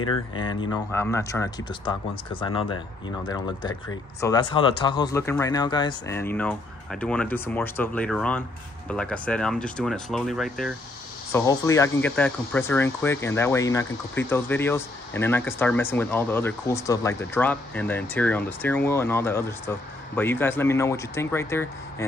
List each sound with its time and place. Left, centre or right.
0.1 s speech: centre